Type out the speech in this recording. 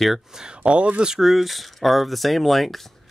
Here. All of the screws are of the same length.